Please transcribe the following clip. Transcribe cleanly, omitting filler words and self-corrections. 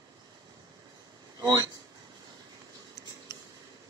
Oi.